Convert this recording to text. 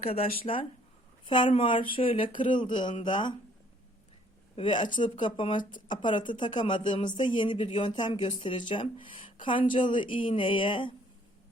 Arkadaşlar, fermuar şöyle kırıldığında ve açılıp kapama aparatı takamadığımızda yeni bir yöntem göstereceğim. Kancalı iğneye.